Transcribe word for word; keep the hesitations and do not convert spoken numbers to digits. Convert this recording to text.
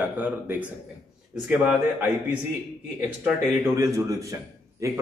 जाकर देख सकते हैं। इसके बाद है I P C की extra territorial jurisdiction. एक।